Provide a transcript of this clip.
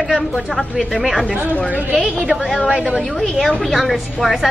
Instagram ko, tsaka Twitter, may underscore. KELLYWELT underscore. Sa